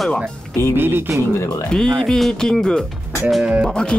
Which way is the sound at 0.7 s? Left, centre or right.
Right.